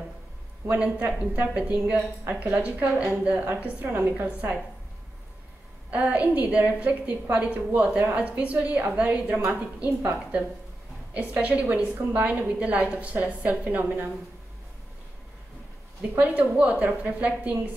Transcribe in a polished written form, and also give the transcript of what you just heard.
when interpreting archaeological and archaeoastronomical sites. Indeed, the reflective quality of water has visually a very dramatic impact, especially when it's combined with the light of celestial phenomena. The quality of water of reflecting